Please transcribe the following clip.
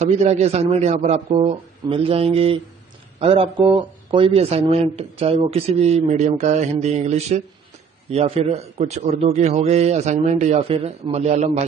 सभी तरह के असाइनमेंट यहाँ पर आपको मिल जाएंगे। अगर आपको कोई भी असाइनमेंट, चाहे वो किसी भी मीडियम का है, हिंदी, इंग्लिश या फिर कुछ उर्दू के हो गए असाइनमेंट या फिर मलयालम भाषा।